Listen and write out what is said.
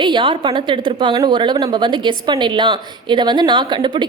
யார் பணத்தை எடுத்திருப்பாங்கன்னு ஓரளவு நம்ம வந்து கெஸ் பண்ணிடலாம், இதை வந்து நான் கண்டுபிடிக்க.